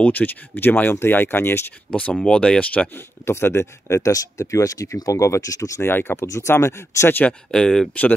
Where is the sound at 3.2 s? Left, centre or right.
Left.